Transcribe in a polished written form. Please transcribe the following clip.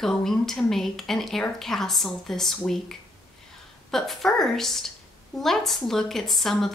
Going to make an Aircastle this week. But first, let's look at some of